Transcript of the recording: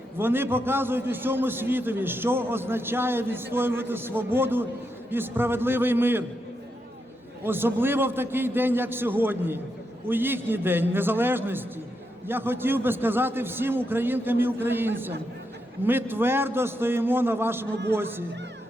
Вони показують усьому світові, що означає відстоювати свободу і справедливий мир. Особливо в такий день, як сьогодні, у їхній день незалежності, я хотів би сказати всім українкам і українцям: ми твердо стоїмо на вашому боці.